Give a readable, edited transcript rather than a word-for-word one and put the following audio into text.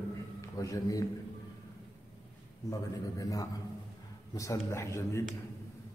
وجميل، مبني ببناء مسلح جميل.